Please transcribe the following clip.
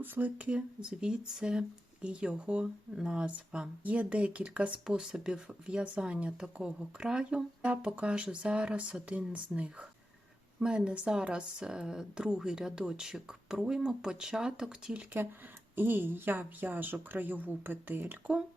Вузлики, звідси і його назва. Є декілька способів в'язання такого краю. Я покажу зараз один з них. У мене зараз другий рядочок пройму, початок тільки, і я в'яжу крайову петельку.